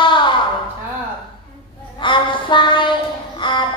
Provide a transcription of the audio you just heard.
Good job. I'm fine. I'm